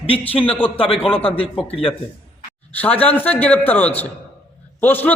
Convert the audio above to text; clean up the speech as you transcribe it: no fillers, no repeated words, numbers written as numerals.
বিচ্ছিন্ন করতে হবে গণতান্ত্রিক প্রক্রিয়াতে। শাহজাহান শেখ গ্রেপ্তার হয়েছে, প্রশ্ন।